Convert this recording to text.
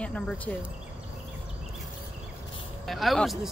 Number 2. I was the